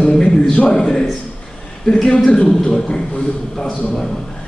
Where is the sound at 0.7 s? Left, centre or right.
Centre.